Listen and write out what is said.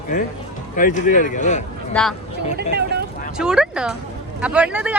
കഴിച്ചിട്ട് കഴിക്കാം അല്ലേ? ദാ. ചൂടുണ്ടോ? അപ്പൊ ഇത്.